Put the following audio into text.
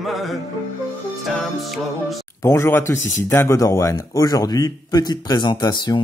Bonjour à tous, ici Dingo Dorwan. Aujourd'hui, petite présentation